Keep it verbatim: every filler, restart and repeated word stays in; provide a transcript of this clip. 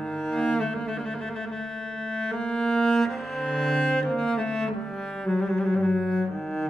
(no speech)